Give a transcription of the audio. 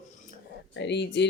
আর এই যে।